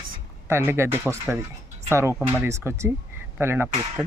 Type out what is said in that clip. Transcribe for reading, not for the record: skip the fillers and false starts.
తల్లి గద్దెకి వస్తుంది. స్వరూపమ్మ తీసుకొచ్చి తల్లిని అప్పచెప్తుంది.